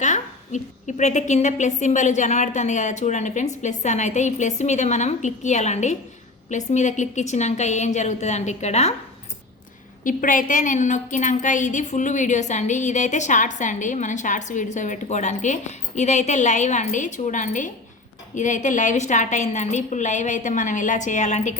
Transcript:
ఇప్పుడైతే కింద plus symbol కనబడుతుంది కదా చూడండి ఫ్రెండ్స్, ప్లస్ అని అయితే ఈ ప్లస్ మీద మనం క్లిక్ చేయాలండి. ప్లస్ మీద క్లిక్ ఇచ్చినాక ఏం జరుగుతుంది అంటే ఇక్కడ ఇప్పుడైతే నేను నొక్కినాక ఇది ఫుల్ వీడియోస్ అండి. ఇదైతే షార్ట్స్ అండి, మనం షార్ట్స్ వీడియోస్ పెట్టుకోవడానికి. ఇదైతే లైవ్ అండి, చూడండి ఇదైతే లైవ్ స్టార్ట్ అయిందండి. ఇప్పుడు లైవ్ అయితే మనం ఎలా చేయాలంటే.